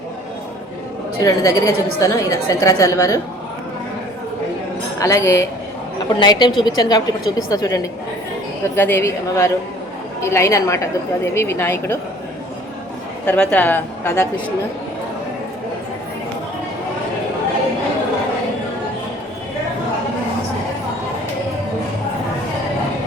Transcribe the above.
చూడండి, దగ్గరగా చూపిస్తాను. ఇలా శంకరాచార్య వారు. అలాగే అప్పుడు నైట్ టైం చూపించాను కాబట్టి ఇప్పుడు చూపిస్తా చూడండి. దుర్గాదేవి అమ్మవారు, ఈ లైన్ అన్నమాట. దుర్గాదేవి, వినాయకుడు, తర్వాత రాధాకృష్ణ.